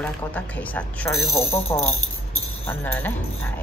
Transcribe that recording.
咧覺得其實最好嗰個份量咧係。